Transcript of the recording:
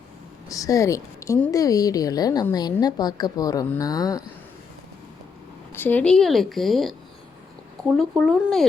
சரி, இந்த வீடியோவில் நம்ம என்ன பார்க்க போகிறோம்னா, செடிகளுக்கு குளு குளுன்னு.